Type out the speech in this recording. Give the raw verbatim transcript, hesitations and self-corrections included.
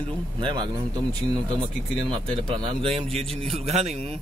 Né, Magno? Nós não estamos mentindo, não estamos aqui criando matéria pra nada, não ganhamos dinheiro de lugar nenhum.